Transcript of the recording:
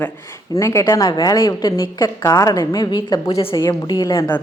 இன்னும் கேட்டால் நான் வேலையை விட்டு நிற்க காரணமே வீட்டில் பூஜை செய்ய முடியலன்றது.